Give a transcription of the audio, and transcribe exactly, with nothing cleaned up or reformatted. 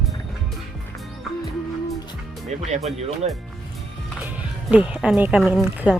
เดี๋ยวผู้ใหญ่เพิ่นหิวลงเลย ดิอันนี้ก็มีเครื่อง